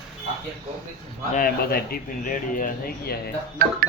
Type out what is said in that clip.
ના, બધા tiffin ready થઈ ગયા છે.